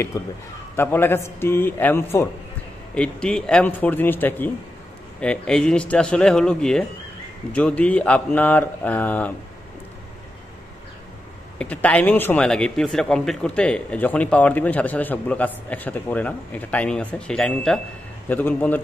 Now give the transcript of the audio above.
করবে। তারপর লেখা আছে TM4। এই TM4 জিনিসটা কি? এই জিনিসটা আসলে হলো গিয়ে যদি আপনার একটা টাইমিং সময় লাগে পিএলসিটা কমপ্লিট করতে, যখনই পাওয়ার দিবেন সাথে সাথে সবগুলো কাজ একসাথে করে না, একটা টাইমিং আছে, সেই টাইমিংটা যতক্ষণ পর্যন্ত।